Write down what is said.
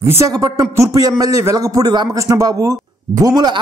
విశాఖపట్నం తూర్పు ఎమ్మెల్యే వెలగపూడి రామకృష్ణబాబు భూముల